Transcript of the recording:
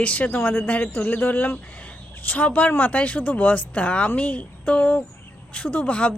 দৃশ্য তোমাদের ধারে তুলে ধরলাম। সবার মাথায় শুধু বস্তা। আমি তো শুধু।